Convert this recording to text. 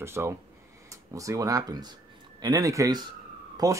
So we'll see what happens. In any case, post